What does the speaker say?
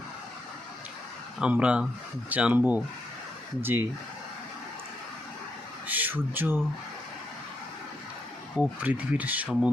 আমরা জানব যে সূর্য ও পৃথিবীর সম্বন্ধ।